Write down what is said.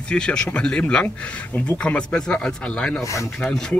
Ich ja schon mein Leben lang. Und wo kann man es besser als alleine auf einem kleinen Boot?